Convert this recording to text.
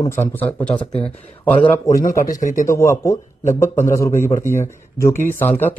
नुकसान पहुंचा सकते हैं। और अगर आप ओरिजिनल कार्ट्रिज खरीदते हैं तो वो आपको लगभग 1500 रुपये की पड़ती है, जो कि साल का।